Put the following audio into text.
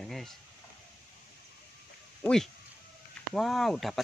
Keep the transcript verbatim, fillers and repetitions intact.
Guys. Wih. Wow, dapat.